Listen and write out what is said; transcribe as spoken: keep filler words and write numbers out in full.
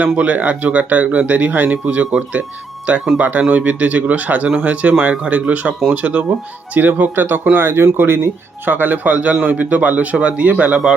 বলে আর জোগাড়টা দেরি হয়নি পুজো করতে। তো এখন বাটা নৈবেদ্য যেগুলো সাজানো হয়েছে মায়ের ঘরে, এগুলো সব পৌঁছে দেবো। চিড়ে ভোগটা তখনও আয়োজন করিনি। সকালে ফল জল নৈবেদ্য বাল্যসেবা দিয়ে বেলা বারো।